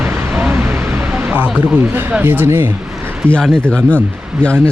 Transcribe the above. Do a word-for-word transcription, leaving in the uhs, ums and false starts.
아, 그리고 예전에 이 안에 들어가면 이 안에.